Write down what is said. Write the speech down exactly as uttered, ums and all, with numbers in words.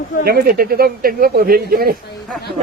ยังไม่เสร็จจะจะต้องจะต้องเปิดเพลงอีกใช่ไหมเนี่ย